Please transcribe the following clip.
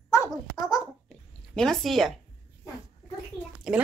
Melancia. É.